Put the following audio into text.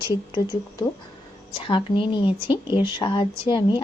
ছিদ্রযুক্ত ছাঁকনি নিয়েছি। এর সাহায্যে আমি